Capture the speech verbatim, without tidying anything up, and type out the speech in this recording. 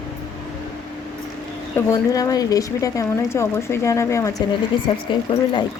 তো বন্ধুরা, আমার এই রেসিপিটা কেমন হয়েছে অবশ্যই জানাবে। আমার চ্যানেলটিকে সাবস্ক্রাইব করবে, লাইক।